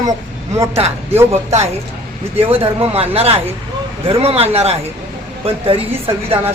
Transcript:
मोठा देवभक्त आहे, मी देवधर्म मानणारा आहे, धर्म मानणारा आहे, पण तरीही संविधाना.